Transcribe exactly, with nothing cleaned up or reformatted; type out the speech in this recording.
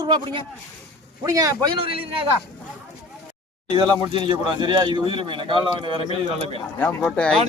ரூபா பிடிங்க பிடிங்க. பையனூர் எழுதினாக்கா. இதெல்லாம் முடிச்சு நிக்க கூடாது, சரியா? இது உயிர் மீன். காலைல வாங்கின வேற மீன், இது நல்ல மீன். ஏன் போட்டு?